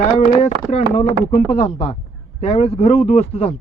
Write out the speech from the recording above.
त्यावेळेस 93ला भूकंप झालता, त्यावेळेस घरं उद्ध्वस्त झाली.